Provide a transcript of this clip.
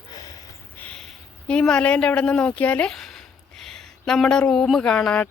ഈ മലേന്റെ അവിടെ നിന്ന് നോക്കിയാൽ നമ്മുടെ റൂം കാണാം.